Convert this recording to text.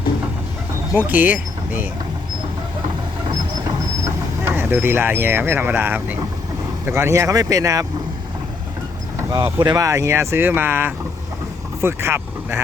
มุงกีนี่ ดูลีลาเฮียไม่ธรรมดาครับนี่ แต่ก่อนเฮียเขาไม่เป็นนะครับ ก็พูดได้ว่าเฮียซื้อมา ฝึกขับนะฮะ